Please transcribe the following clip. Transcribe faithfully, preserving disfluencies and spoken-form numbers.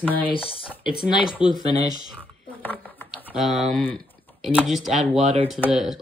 Nice. It's a nice blue finish. Um, and you just add water to the